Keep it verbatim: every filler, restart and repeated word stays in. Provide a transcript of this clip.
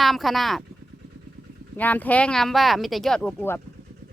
ามขนาด งามแท้งามว่ามีแต่ยอดอวบๆ